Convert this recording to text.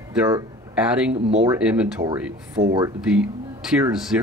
They're adding more inventory for the tier 0.